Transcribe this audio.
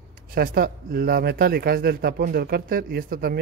O sea, esta, la metálica es del tapón del cárter y esta también.